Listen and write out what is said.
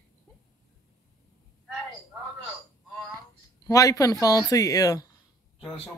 Hey, hold up. Why you putting the phone to your ear? Trying to show.